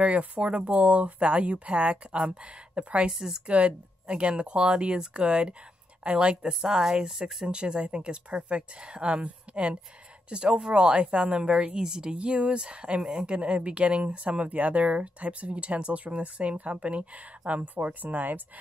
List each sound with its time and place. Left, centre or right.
0.4 s speech: right
3.1 s speech: centre
3.4 s speech: right
6.6 s speech: right
7.4 s speech: right